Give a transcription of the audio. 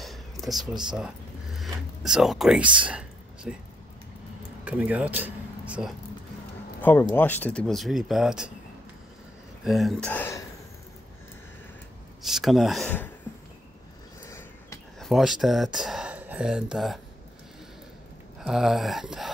This was it's all grease, see, coming out. So power washed it, it was really bad, and just gonna wash that and.